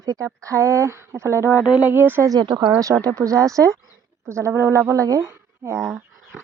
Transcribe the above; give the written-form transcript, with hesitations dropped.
Coffee cup খাই এফালে দৌৰা দৌৰি লাগি আছে, যিহেতু ঘৰৰ ওচৰতে পূজা আছে, পূজা ল'বলৈ ওলাব লাগে। এয়া।